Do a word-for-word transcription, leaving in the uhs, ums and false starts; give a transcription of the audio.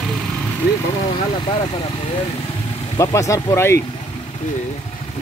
Sí, vamos a bajar la vara para poder. Va a pasar por ahí. Sí.